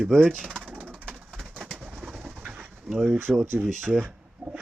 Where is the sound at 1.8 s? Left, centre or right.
Centre.